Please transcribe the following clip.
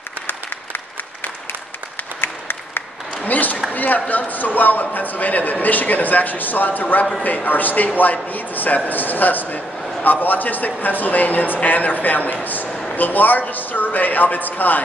We have done so well in Pennsylvania that Michigan has actually sought to replicate our statewide needs assessment of autistic Pennsylvanians and their families, the largest survey of its kind.